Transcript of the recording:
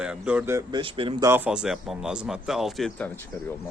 Yani 4'e 5 benim daha fazla yapmam lazım. Hatta 6-7 tane çıkarıyor olmam.